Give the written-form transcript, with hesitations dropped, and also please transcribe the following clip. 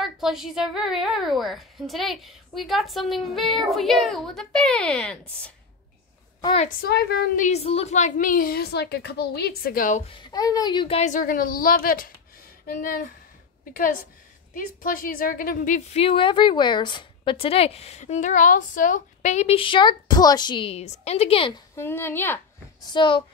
Plushies are very everywhere. And today, we got something rare for you with the fans. Alright, so I've earned these look like me just like a couple weeks ago. I know you guys are gonna love it. And then, because these plushies are gonna be few everywhere. But today, and they're also baby shark plushies. And again, and then yeah. So,